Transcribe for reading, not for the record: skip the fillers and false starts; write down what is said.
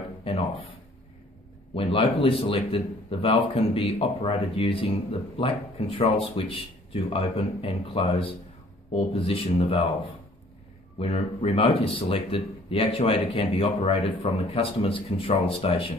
And off. When local is selected, the valve can be operated using the black control switch to open and close or position the valve. When remote is selected, the actuator can be operated from the customer's control station.